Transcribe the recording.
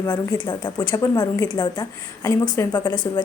मारून घेतला होता, पोछा पण मारून घेतला होता आणि मग स्वयंपाकाला सुरुवात.